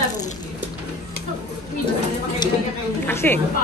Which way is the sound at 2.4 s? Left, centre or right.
Centre.